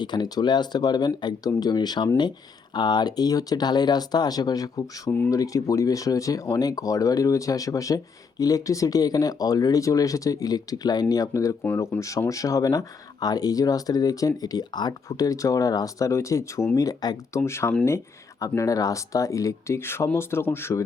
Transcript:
এখানে চলে আসতে পারবেন একদম জমির সামনে। আর এই হচ্ছে ঢালাই রাস্তা, আশেপাশে খুব সুন্দর একটি পরিবেশ রয়েছে, অনেক ঘরবাড়ি রয়েছে আশেপাশে। ইলেকট্রিসিটি এখানে অলরেডি চলে এসেছে, ইলেকট্রিক লাইন নিয়ে আপনাদের কোনো রকম সমস্যা হবে না। আর এই যে রাস্তাটি দেখছেন, এটি 8 ফুটের চওড়া রাস্তা রয়েছে জমির একদম সামনে। আপনারা রাস্তা, ইলেকট্রিক সমস্ত রকম সুবিধা।